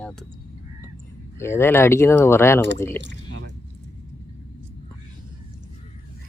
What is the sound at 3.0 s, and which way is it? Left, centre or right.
Speech, right.